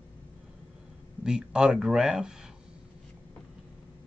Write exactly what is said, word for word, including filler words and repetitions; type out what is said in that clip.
The autograph.